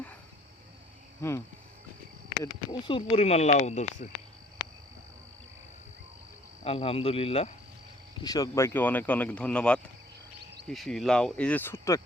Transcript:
প্রচুর পরিমাণ লাউ ধরছে। আলহামদুলিল্লাহ, কৃষক ভাইকে অনেক অনেক ধন্যবাদ। কৃষি লাউ, এই যে ছোট্ট।